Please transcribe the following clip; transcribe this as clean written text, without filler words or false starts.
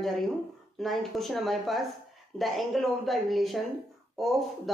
जा रही हूँ। नाइन्थ क्वेश्चन हमारे पास, the angle of the elevation of the